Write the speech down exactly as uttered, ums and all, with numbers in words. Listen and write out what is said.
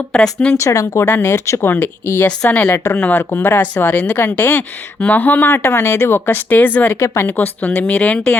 ప్రశ్నించడం కూడా నేర్చుకోండి ఈ ఎస్ అనే లెటర్ ఉన్నవారు కుంభరాశి వారు. ఎందుకంటే మొహమాటం అనేది ఒక స్టేజ్ వరకే పనికొస్తుంది. మీరేంటి?